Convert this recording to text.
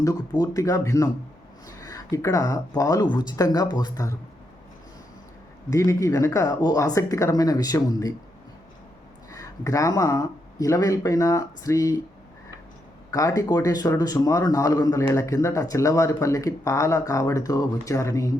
అందుకు పూర్తిగా భిన్నం. ఇక్కడ పాలు ఉచితంగా పోస్తారు. దీనికి వెనుక ఓ ఆసక్తికరమైన విషయం ఉంది. గ్రామ ఇలవేల్పైన శ్రీ కాటికోటేశ్వరుడు సుమారు 400 ఏళ్ల కిందట చిల్లవారిపల్లికి పాల కావడితో వచ్చారని.